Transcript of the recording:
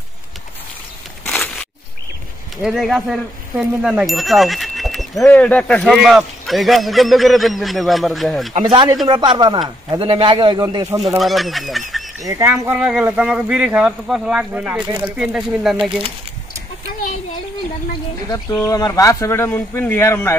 এই যে গাছের পেন বিন্দার নাকি বুঝছাও? এটা একটা সম্ভব, এই গাছ কেমনে করে পেন বিন দেবো আমার দেখেন। আমি জানি তোমরা পারবা না, সেজন্য আমি আগে ওইখান থেকে সন্ধ্যাটা মারবার চেয়েছিলাম। এই কাম করবা গেলে তো আমাকে বিড়ি খাওয়ার তো পয়সা লাগবে না। পেনটা বিন্দার নাকি? এটা তো আমার বাপ সেটা মন পিন দিয়ার না।